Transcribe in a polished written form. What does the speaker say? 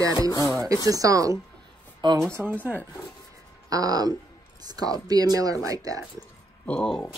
Daddy. All right. It's a song. Oh, what song is that? It's called Be a Miller Like That. Oh.